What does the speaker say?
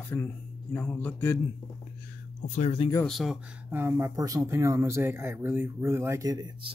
And, you know, look good, and hopefully everything goes. So my personal opinion on the Mosaik, I really, really like it. It's